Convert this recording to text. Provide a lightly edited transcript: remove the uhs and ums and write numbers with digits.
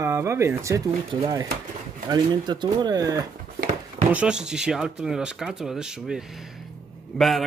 Va bene, c'è tutto, dai. Alimentatore, non so se ci sia altro nella scatola, adesso vedo. Beh,